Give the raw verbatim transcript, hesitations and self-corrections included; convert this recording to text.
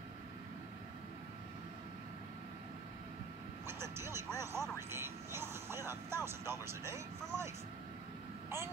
With the Daily Grand Lottery game, you could win a thousand dollars a day for life.